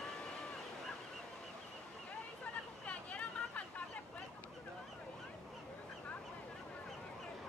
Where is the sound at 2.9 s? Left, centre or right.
Left.